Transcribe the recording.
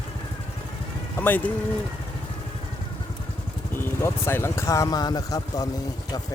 ทำไมถึง มีรถใส่หลังคามานะครับ ตอนนี้กาแฟ